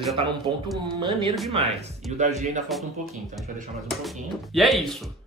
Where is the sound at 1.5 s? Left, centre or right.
Centre.